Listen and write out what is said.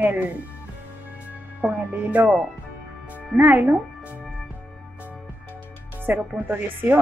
el hilo nylon 0.18.